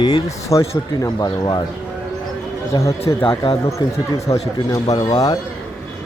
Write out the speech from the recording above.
66 number word. এটা হচ্ছে ঢাকা দক্ষিণ সিটির 66 নাম্বার ওয়ার্ড।